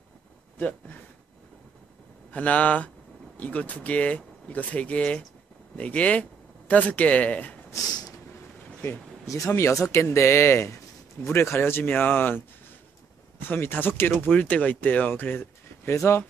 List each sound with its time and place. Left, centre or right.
0.6 s speech: left
2.3 s speech: left
9.2 s speech: left